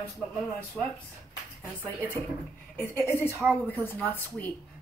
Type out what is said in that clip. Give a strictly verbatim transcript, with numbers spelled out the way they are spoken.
Lemon lime Schweppes, and it's like it, it, it, it tastes horrible because it's not sweet.